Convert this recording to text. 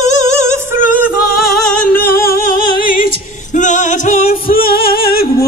Through the night that our flag.